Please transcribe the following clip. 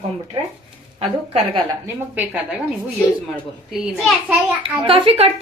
ಹಾಕೊಂಡ್ಬಿಟ್ರೆ ಅದು ಕರಗಲ್ಲ. ನಿಮಗೆ ಬೇಕಾದಾಗ ನೀವು ಯೂಸ್ ಮಾಡ್ಬೋದು ಕ್ಲೀನ್. ಕಾಫಿ.